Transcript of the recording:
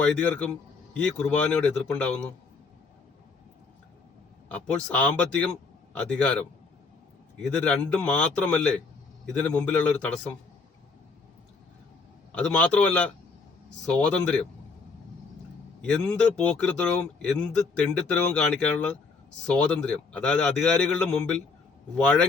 വൈദികർക്കും ഈ കുർബാനയോട് എതിർപ്പുണ്ടാവുന്നു? അപ്പോൾ സാമ്പത്തികം, അധികാരം, ഇത് രണ്ടും മാത്രമല്ലേ ഇതിന് മുമ്പിലുള്ള ഒരു തടസ്സം? അത് മാത്രമല്ല, സ്വാതന്ത്ര്യം. എന്ത് പോക്കൃത്തരവും എന്ത് തെണ്ടിത്തരവും കാണിക്കാനുള്ള സ്വാതന്ത്ര്യം, അതായത് അധികാരികളുടെ മുമ്പിൽ.